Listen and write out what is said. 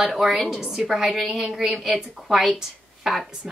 Orange Super Hydrating Hand Cream. It's quite fab.